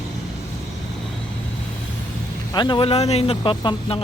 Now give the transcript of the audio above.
Ah, nawala na yung nagpa-pump ng